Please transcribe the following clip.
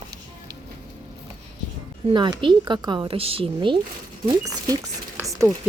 Напій какао розчинний Мікс Фікс.